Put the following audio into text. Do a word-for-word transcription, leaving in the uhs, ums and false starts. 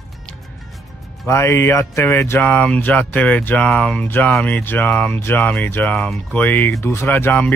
भाई आते हुए जाम, जाते हुए जाम, जाम ही जाम, जाम ही जाम। कोई दूसरा जाम भी।